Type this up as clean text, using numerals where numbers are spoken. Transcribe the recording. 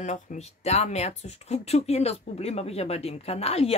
Noch mich da mehr zu strukturieren. Das Problem habe ich ja bei dem Kanal hier.